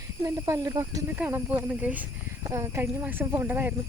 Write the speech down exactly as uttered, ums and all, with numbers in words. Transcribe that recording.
ഇന്നെന്റെ പല്ല് ഡോക്ടറിനെ കാണാൻ പോവാണ് ഗൈസ്. കഴിഞ്ഞ മാസം പോകേണ്ടതായിരുന്നു.